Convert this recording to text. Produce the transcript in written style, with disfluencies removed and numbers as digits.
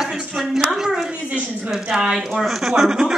Reference to a number of musicians who have died or who are rumored.